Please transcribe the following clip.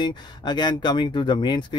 Again, coming to the main screen.